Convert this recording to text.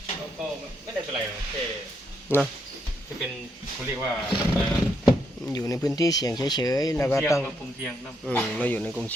ก็ไม่ได้เป็นไรหรอกแค่ เนาะ จะเป็นเขาเรียกว่าอะไรนะ อยู่ในพื้นที่เสี่ยงเฉยๆแล้วก็ต้อง กลุ่มเสี่ยงนะ เราอยู่ในกลุ่ม